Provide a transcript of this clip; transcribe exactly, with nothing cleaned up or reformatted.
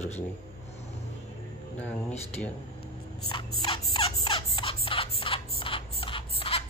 Terus ini nangis dia.